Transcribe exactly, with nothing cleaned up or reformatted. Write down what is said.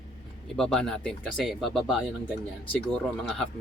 Ibaba natin kasi bababa yan ng ganyan. Siguro mga half.